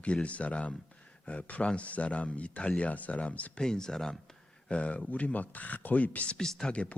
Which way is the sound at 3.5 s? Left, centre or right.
Centre.